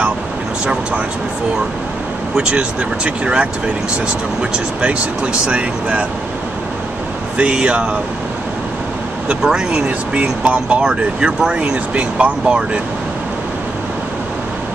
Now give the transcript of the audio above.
Several times before, which is the reticular activating system, which is basically saying that the brain is being bombarded. Your brain is being bombarded.